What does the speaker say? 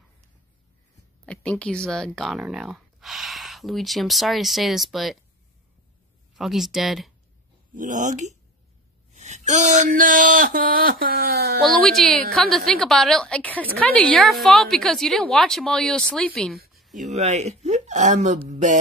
I think he's a goner now. Luigi, I'm sorry to say this, but Froggy's dead. Froggy? Oh, no! Well, Luigi, come to think about it, it's kind of your fault because you didn't watch him while you were sleeping. You're right. I'm a bad.